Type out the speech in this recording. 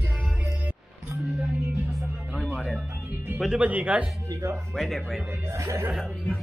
Tanungin mo rin. Pwede ba Gcash? Chico? Pwede, pwede.